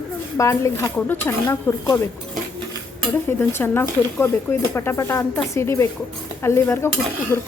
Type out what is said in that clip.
ಬಾಣಲಿಗೆ ಹಾಕ್ಕೊಂಡು ಚೆನ್ನಾಗಿ ಹುರ್ಕೋಬೇಕು. ನೋಡಿ, ಇದನ್ನು ಚೆನ್ನಾಗಿ ಹುರ್ಕೋಬೇಕು. ಇದು ಪಟ ಪಟ ಅಂತ ಸಿಡಿಬೇಕು, ಅಲ್ಲಿವರೆಗೂ.